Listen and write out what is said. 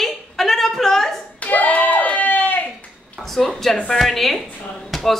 Another applause. Yay! So Jennifer Renee, also.